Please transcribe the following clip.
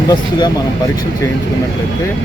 ముందస్తుగా మనం పరీక్షలు చేయించుకున్నట్లయితే.